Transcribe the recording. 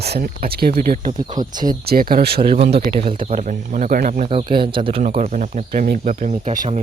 আছেন। আজকের ভিডিওর টপিক হচ্ছে যে কারোর শরীর বন্ধ কেটে ফেলতে পারবেন। মনে করেন আপনি কাউকে জাদুটনা করবেন, আপনার প্রেমিক বা প্রেমিকা, স্বামী।